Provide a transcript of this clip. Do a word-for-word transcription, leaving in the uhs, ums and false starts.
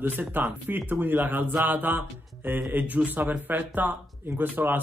settanta. Fit, quindi la calzata è, è giusta, perfetta. In questo caso.